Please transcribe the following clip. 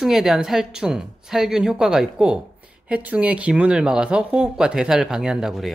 해충에 대한 살충, 살균 효과가 있고 해충의 기문을 막아서 호흡과 대사를 방해한다고 그래요.